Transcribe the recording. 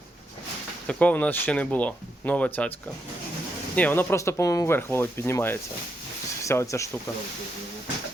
Такого в нас ще не було. Нова цяцька. Ні, воно просто, по-моєму, вверх, Володь, піднімається. Вся оця штука.